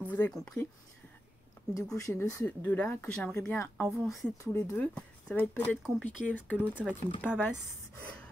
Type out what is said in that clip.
Vous avez compris. Du coup, chez deux-là que j'aimerais bien avancer tous les deux. Ça va être peut-être compliqué parce que l'autre, ça va être une pavasse.